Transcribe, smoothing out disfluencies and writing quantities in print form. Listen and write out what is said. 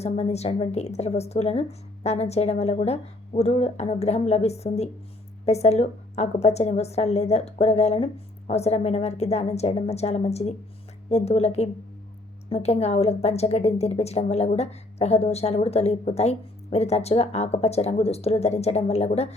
సంబంధించినటువంటి ఇతర వస్తువులను దానం చేయడం వల్ల కూడా గురువు అనుగ్రహం లభిస్తుంది. పెసలు, ఆకుపచ్చని వస్త్రాలు లేదా కూరగాయలను అవసరమైన వారికి దానం చేయడం చాలా మంచిది. జంతువులకి, ముఖ్యంగా ఆవులకు పంచగడ్డిని తినిపించడం వల్ల కూడా గ్రహ దోషాలు కూడా తొలగిపోతాయి. మీరు తరచుగా ఆకుపచ్చ రంగు దుస్తులు ధరించడం వల్ల కూడా.